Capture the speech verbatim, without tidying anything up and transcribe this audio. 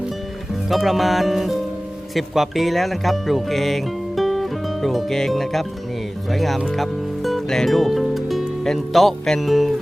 ก็ประมาณ สิบ กว่าปีแล้วนะครับ ปลูกเอง ปลูกเองนะครับ นี่สวยงามครับ แปรรูป เป็นโต๊ะเป็น